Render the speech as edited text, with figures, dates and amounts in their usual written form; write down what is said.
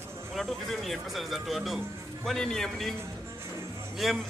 Unatoa vizuri ni M-Pesa naweza toa do. Kwani ni M nini? Ni M.